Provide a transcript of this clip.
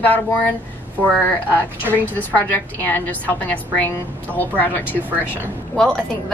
Battleborn for contributing to this project and just helping us bring the whole project to fruition. Well, I think